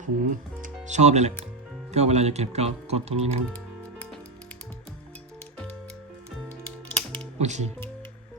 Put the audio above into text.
ผมชอบเลยแหละ ก็เวลาจะเก็บก็กดตรงนี้นะครับ โอเค